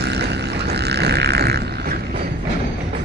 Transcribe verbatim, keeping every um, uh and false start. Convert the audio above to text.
(no speech)